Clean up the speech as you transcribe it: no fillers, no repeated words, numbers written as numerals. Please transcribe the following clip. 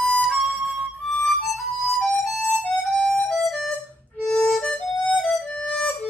(no speech)